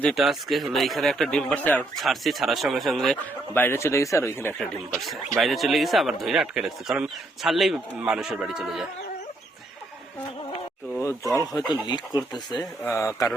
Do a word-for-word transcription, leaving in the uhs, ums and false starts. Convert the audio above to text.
দুইটা আজকে হলো এখানে একটা ডিম পারছে, আর ছাড়ছি, ছাড়ার সঙ্গে সঙ্গে বাইরে চলে গেছে, আর ওইখানে একটা ডিম পারছে, বাইরে চলে গেছে, আবার ধরে আটকে রাখছে, কারণ ছাড়লেই মানুষের বাড়ি চলে যায়। তো জল হয়তো লিক করতেছে, কারণ।